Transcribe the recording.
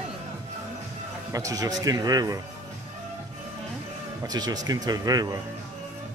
Matches your skin very well. Matches your skin tone very well.